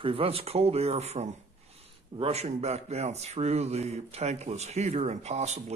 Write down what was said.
Prevents cold air from rushing back down through the tankless heater and possibly